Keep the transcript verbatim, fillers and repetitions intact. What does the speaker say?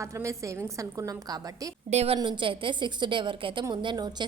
మాత్రమే సేవింగ్స్ అనుకున్నాం కాబట్టి డే వన్ నుంచి అయితే సిక్స్త్ డే వరకు అయితే ముందే నోట్.